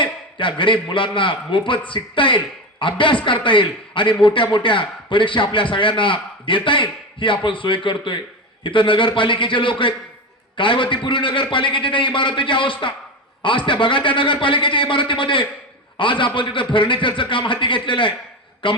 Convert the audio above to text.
त्या गरीब मुलांना मोफत शिकता येईल, अभ्यास करता येईल आणि मोठ्या मोठ्या परीक्षा आपल्या सगळ्यांना देता येईल, ही आपण सोय करतोय. इथं नगरपालिकेचे लोक आहेत. काय होती पूर्वी नगरपालिकेच्या त्या इमारतीची अवस्था? आज त्या बघा, त्या नगरपालिकेच्या इमारतीमध्ये आज आपण तिथं फर्निचरचं काम हाती घेतलेलं आहे.